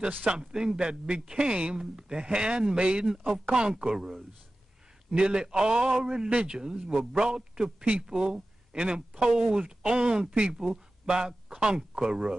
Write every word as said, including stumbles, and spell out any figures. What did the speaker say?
To something that became the handmaiden of conquerors. Nearly all religions were brought to people and imposed on people by conquerors.